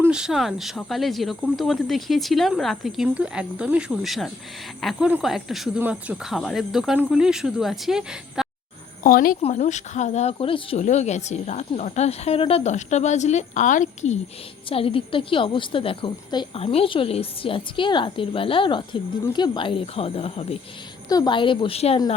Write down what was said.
শুনশান। সকালে যেরকম তোমাদের দেখিয়েছিলাম, রাতে কিন্তু একদমই শুনশান। এখন কয়েকটা শুধুমাত্র খাবারের দোকানগুলি শুধু আছে। তা অনেক মানুষ খাওয়া দাওয়া করে চলেও গেছে। রাত 9টা, 9:30, 10টা বাজলে আর কি চারিদিকটা কি অবস্থা দেখো। তাই আমিও চলে এসেছি আজকে রাতের বেলা, রথের দিনকে বাইরে খাওয়া দাওয়া হবে। তো বাইরে বসে আর না।